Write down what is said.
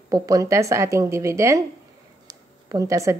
Pupunta sa ating dividend, punta sa